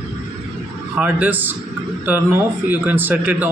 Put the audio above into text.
Hard disk turn off, you can set it